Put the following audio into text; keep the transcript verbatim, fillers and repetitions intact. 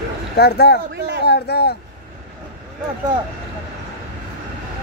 Carta, carta, carta.